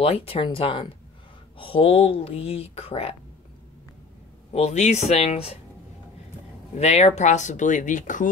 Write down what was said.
Light turns on. Holy crap. Well, these things, they are possibly the coolest.